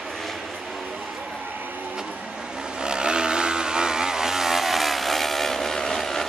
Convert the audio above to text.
(no speech)